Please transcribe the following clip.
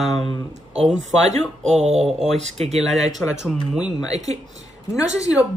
O un fallo o es que quien la haya hecho la ha hecho muy mal. Es que no sé si los